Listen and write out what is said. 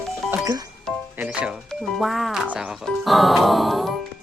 Aga! Ayan na siya, oh. Wow. Asawa ko.